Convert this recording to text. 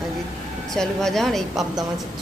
আজ উচ্ছে আলু ভাজা আর এই পাবদা মাছের।